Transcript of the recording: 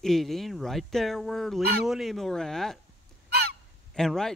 Eating right there where Limu and Emu are at. And right